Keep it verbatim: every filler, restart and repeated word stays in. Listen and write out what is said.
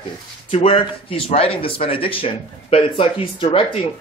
To where he's writing this benediction, but it's like he's directing.